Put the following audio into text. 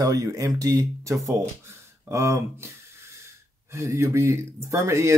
Tell you empty to full. You'll be FermentESC.